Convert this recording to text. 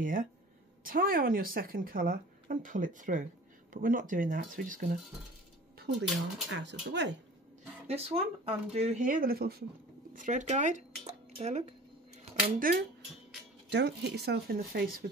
Here, tie on your second colour and pull it through. But we're not doing that, so we're just going to pull the yarn out of the way. This one, undo here, the little thread guide. There, look. Undo. Don't hit yourself in the face with